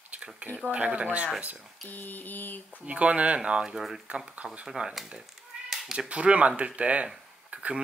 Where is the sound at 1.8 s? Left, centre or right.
Left.